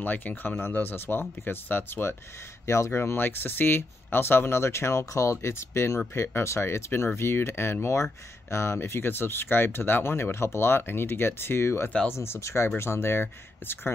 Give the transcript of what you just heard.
Like and comment on those as well, because that's what the algorithm likes to see. I also have another channel called It's Been Reviewed and More. If you could subscribe to that one, it would help a lot. I need to get to 1,000 subscribers on there. It's currently